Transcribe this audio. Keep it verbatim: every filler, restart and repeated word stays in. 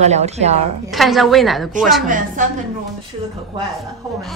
聊天儿，看一下喂奶的过程。上面三分钟吃的可快了，后面。